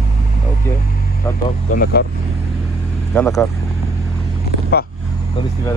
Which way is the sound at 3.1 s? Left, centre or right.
Centre.